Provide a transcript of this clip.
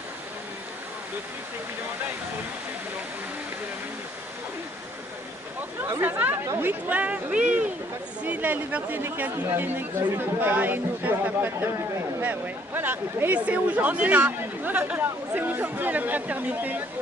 Le truc, c'est qu'il est en live sur YouTube, il est en train de diffuser la manif. Bonjour, ça va? Oui, toi? Oui. Si la liberté et l'égalité n'existent pas, il nous reste la fraternité. Ben ouais. Voilà. Et c'est aujourd'hui. On est là. C'est aujourd'hui la fraternité.